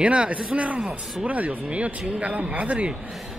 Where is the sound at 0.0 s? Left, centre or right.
Right.